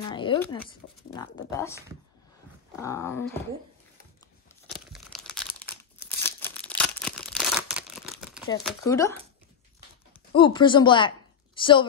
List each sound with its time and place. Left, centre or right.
0.1 s speech: centre
4.7 s crumpling: centre
6.2 s a sound: centre
8.6 s speech: centre
10.3 s a woman's voice: centre